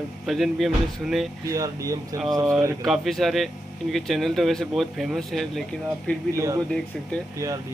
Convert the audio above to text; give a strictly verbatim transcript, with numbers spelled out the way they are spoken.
भजन भी हमने सुने और काफ़ी सारे इनके चैनल तो वैसे बहुत फेमस है, लेकिन आप फिर भी लोगों देख सकते हैं।